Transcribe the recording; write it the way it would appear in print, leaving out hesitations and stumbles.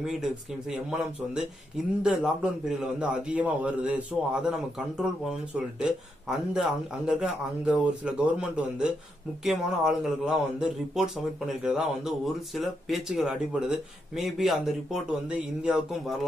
Schemes, எம்எல்எம்ஸ் வந்து இந்த lockdown பீரியட்ல வந்து அதிகமாக வருது. ஸோ அதை நம்ம கண்ட்ரோல் பண்ணணும்னு சொல்லிட்டு அங்க ஒரு சில கவர்மெண்ட் வந்து முக்கியமான ஆளுங்களுக்கெல்லாம் வந்து ரிப்போர்ட் சப்மிட் பண்ணிருக்கிறதா வந்து ஒரு சில பேச்சுகள் அடிபடுது. மேபி அந்த ரிப்போர்ட் வந்து இந்தியாவுக்கும் வரலாம்.